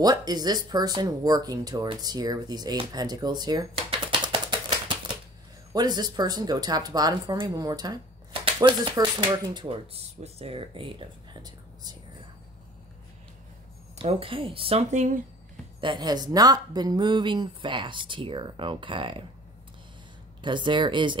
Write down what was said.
What is this person working towards here with these Eight of Pentacles here? What is this person? Go top to bottom for me one more time. What is this person working towards with their Eight of Pentacles here? Okay, something that has not been moving fast here. Okay. Because there is